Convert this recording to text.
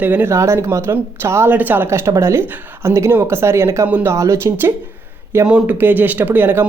కానీ రావడానికి మాత్రం చాలా అంటే చాలా కష్టపడాలి. అందుకని ఒకసారి వెనక ముందు ఆలోచించి అమౌంట్ పే చేసేటప్పుడు వెనక.